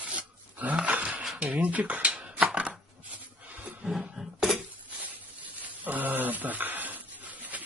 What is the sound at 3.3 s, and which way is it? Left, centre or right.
Roaring cats, right.